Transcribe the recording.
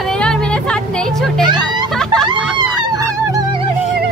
मेरा और मेरा साथ नहीं छूटेगा।